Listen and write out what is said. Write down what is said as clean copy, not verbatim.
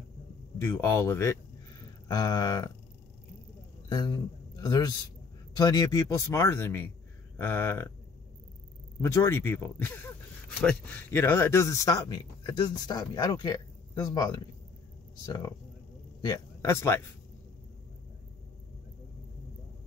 do all of it. And there's plenty of people smarter than me. Majority people. But, you know, that doesn't stop me. That doesn't stop me. I don't care. It doesn't bother me. So, yeah, that's life.